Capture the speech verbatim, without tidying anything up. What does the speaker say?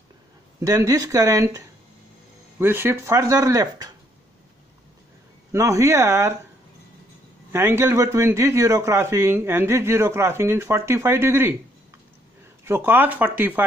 Then this current will shift further left. Now here angle between this zero crossing and this zero crossing is forty-five degree. So cos forty-five.